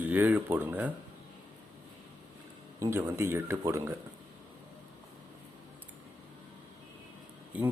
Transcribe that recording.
7 போடுங்க, இங்கே வந்து 8 போடுங்க.